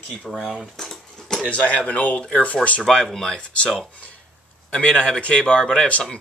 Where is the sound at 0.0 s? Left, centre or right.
Centre.